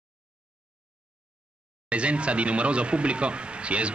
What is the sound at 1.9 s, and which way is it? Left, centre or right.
A man's voice, right.